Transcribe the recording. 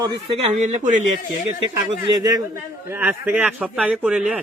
Office থেকে আমি এলে করে নিয়ে যাচ্ছি, কাগজ নিয়ে যায় আজ থেকে এক সপ্তাহ আগে করে নিয়ে।